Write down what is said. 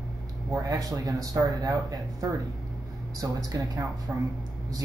We're actually going to start it out at 30. So it's going to count from